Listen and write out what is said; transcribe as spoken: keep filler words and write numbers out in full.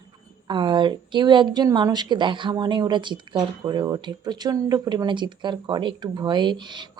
আর কেউ একজন মানুষকে দেখা মানে ওরা চিৎকার করে ওঠে, প্রচণ্ড পরিমাণে চিৎকার করে, একটু ভয়ে।